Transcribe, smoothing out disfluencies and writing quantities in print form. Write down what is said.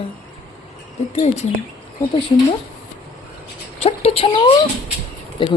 দেখতে পেয়েছেন কত সুন্দর ছোট্ট ছানু। দেখুন।